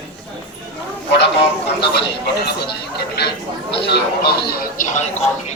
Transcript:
Vada pav, kanda bhaji, batata bhaji, cutlet, misal, vada usal, chai, coffee.